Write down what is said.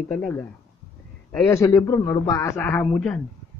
Talaga. Kaya si Lebron, ano ba asahan mo dyan?